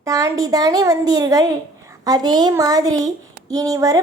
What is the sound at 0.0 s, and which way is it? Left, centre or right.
Speech, centre.